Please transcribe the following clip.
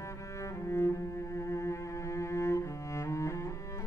(no speech)